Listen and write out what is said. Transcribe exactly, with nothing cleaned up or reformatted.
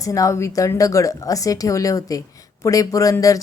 नाव वितंडगड असे ठेवले होते. पुढे पुरंदरच्या.